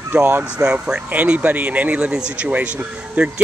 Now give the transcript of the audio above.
Dogs, though, for anybody in any living situation. They're